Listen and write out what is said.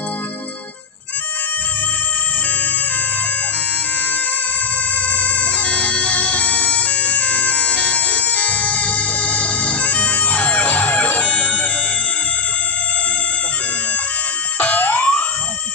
(no speech)